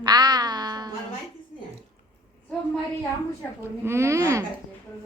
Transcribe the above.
आ. मला माहितीच नाही. सोमवारी आमुषा पौर्णिमा.